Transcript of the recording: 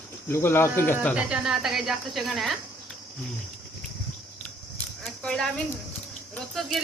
लोक लावत पण जास्त आता. त्याच्यानं आता काही जास्त शेंगा नाही, हा. आज पहिला आम्ही रोजच गेले.